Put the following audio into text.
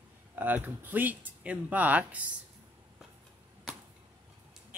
Complete in box.